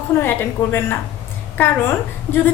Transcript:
কখনো অ্যাটেন্ড করবেন না, কারণ যদি